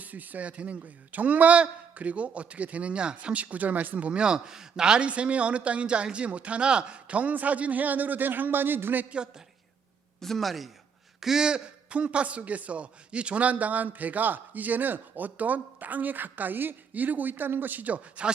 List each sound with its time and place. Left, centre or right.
0.0 s speech: right
3.3 s speech: right; by 5.0 s centre
5.0 s speech: right
10.2 s a man's voice: centre
11.2 s a man's voice: centre; by 18.0 s right